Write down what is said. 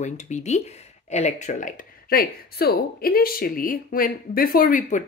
Going to be the electrolyte, right? So initially, before we put